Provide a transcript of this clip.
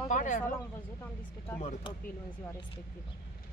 Pare rău. Am văzut, am discutat cu copilul în ziua respectivă.